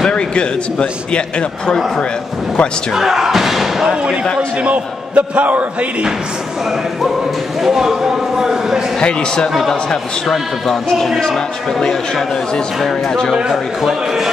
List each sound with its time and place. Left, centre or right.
0.1 s a man's voice: centre
2.9 s speech: centre
4.6 s a man's voice: right
7.6 s a man's voice: centre
9.7 s a man's voice: centre
13.3 s a man's voice: centre